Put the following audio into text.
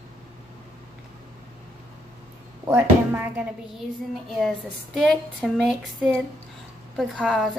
What am I going to be using is a stick to mix it because